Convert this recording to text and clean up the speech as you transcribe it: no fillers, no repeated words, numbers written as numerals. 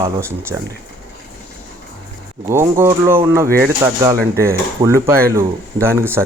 ఆలోచించండి. గోంగూరలో ఉన్న వేడి తగ్గాలంటే ఉల్లిపాయలు దానికి.